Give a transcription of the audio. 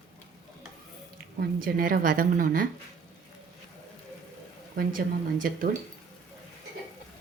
கொஞ்ச நேரம் வதங்கினோன்னே கொஞ்சமாக மஞ்சத்தூள்.